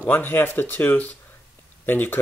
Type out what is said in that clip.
One half the tooth, then you cut.